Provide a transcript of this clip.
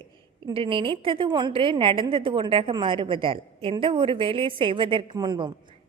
இன்று நினைத்தது ஒன்று நடந்தது ஒன்றாக மாறுவதால் எந்த ஒரு வேலையை செய்வதற்கு முன்பும்.